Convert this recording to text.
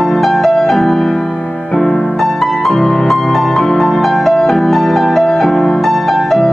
(no speech)